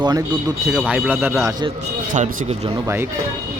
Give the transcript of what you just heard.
অনেক দূর দূর থেকে ভাই ব্রাদাররা আসে সার্ভিসিংয়ের জন্য বাইক।